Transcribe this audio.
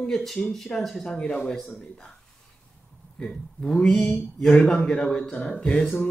게 진실한 세상이라고 했습니다. 예, 무위열반계라고 했잖아요. 대승